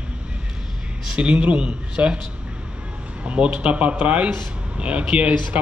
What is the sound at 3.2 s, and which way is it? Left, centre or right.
A man's voice, right.